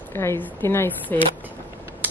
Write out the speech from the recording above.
Guys, dinner is served.